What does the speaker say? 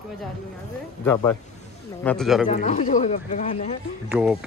मैं जा रही हूँ यहाँ से। जा बाय। मैं तो जा रहा हूँ। गोलगप्पे खाने हैं। जो।